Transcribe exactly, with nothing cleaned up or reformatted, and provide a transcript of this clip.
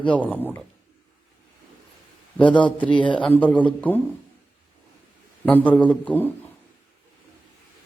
வளமுடன். வேதாத்திரிய அன்பர்களுக்கும் நண்பர்களுக்கும்.